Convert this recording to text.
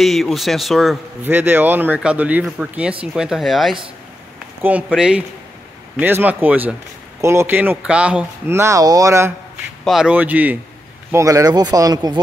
O sensor VDO no Mercado Livre por R$ 550. Comprei, mesma coisa. Coloquei no carro, na hora parou de... Bom, galera, eu vou falando com...